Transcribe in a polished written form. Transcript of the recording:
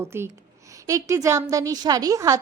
প্রতীক। একটি জামদানি শাড়ি হাতে।